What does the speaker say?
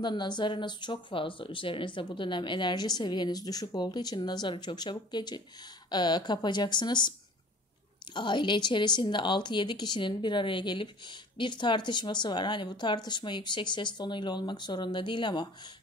Nazarınız çok fazla üzerinizde bu dönem, enerji seviyeniz düşük olduğu için nazarı çok çabuk kapacaksınız. Aile içerisinde 6-7 kişinin bir araya gelip bir tartışması var. Hani bu tartışma yüksek ses tonuyla olmak zorunda değil ama